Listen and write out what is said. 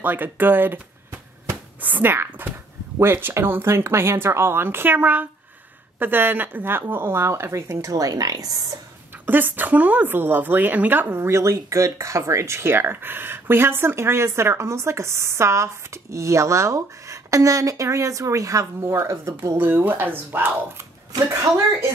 Like a good snap, which I don't think my hands are all on camera, but then that will allow everything to lay nice. This tonal is lovely, and we got really good coverage here. We have some areas that are almost like a soft yellow, and then areas where we have more of the blue as well. The color is